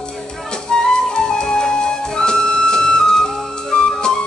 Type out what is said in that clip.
(no speech)